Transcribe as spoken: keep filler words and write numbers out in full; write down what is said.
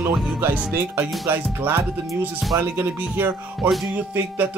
Know what you guys think. Are you guys glad that the news is finally gonna be here? Or do you think that the